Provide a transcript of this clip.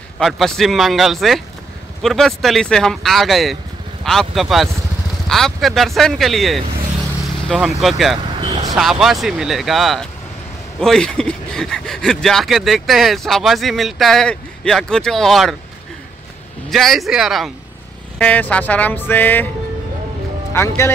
और पश्चिम बंगाल से पूर्वस्थली से हम आ गए आपके पास, आपके दर्शन के लिए। तो हमको क्या शाबाशी मिलेगा? वही जाके देखते हैं शाबाशी मिलता है या कुछ और। जय सिया राम। है सासाराम से अंकल।